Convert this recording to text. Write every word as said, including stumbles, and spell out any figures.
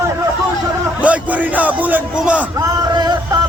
ভয় করি না বুলেট বোমা।